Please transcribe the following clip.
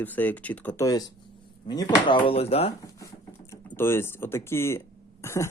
Все як чітко. То есть, мені понравилось, да? То есть, отакі.